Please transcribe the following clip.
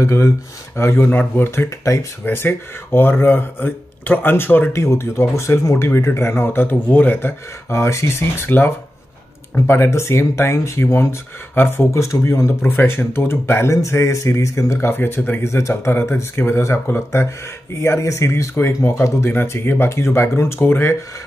Girl, you are not worth it types वैसे, और थोड़ा अनश्योरिटी होती है तो आपको सेल्फ मोटिवेटेड रहना होता है, तो वो रहता है। She seeks love but at the same time she wants her focus to be on the profession. तो जो बैलेंस है ये सीरीज के अंदर काफ़ी अच्छे तरीके से चलता रहता है, जिसकी वजह से आपको लगता है यार ये सीरीज को एक मौका तो देना चाहिए। बाकी जो बैकग्राउंड स्कोर है